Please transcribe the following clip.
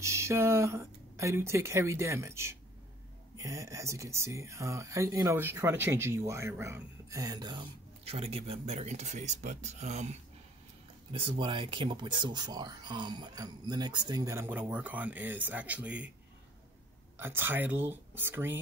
I do take heavy damage. Yeah, as you can see, I was trying to change the UI around and try to give it a better interface, but this is what I came up with so far. The next thing that I'm going to work on is actually a title screen.